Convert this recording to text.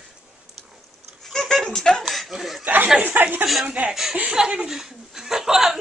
Okay. I got no neck. I don't have.